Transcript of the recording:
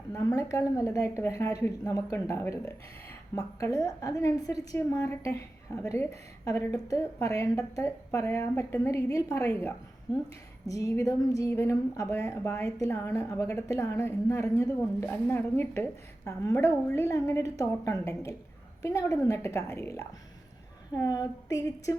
നമ്മളെക്കാളും വലുതായിട്ട് വേറെ ആരും നമുക്കുണ്ടാവരുത്. മക്കൾ അതിനനുസരിച്ച് മാറട്ടെ. അവർ അവരുടെ അടുത്ത് പറയേണ്ടത് പറയാൻ പറ്റുന്ന രീതിയിൽ പറയുക. ജീവിതം ജീവനും അപായത്തിലാണ്, അപകടത്തിലാണ് എന്നറിഞ്ഞത് കൊണ്ട്, എന്നറിഞ്ഞിട്ട് നമ്മുടെ ഉള്ളിൽ അങ്ങനെ ഒരു തോട്ടുണ്ടെങ്കിൽ പിന്നെ അവിടെ നിന്നിട്ട് കാര്യമില്ല. തിരിച്ചും.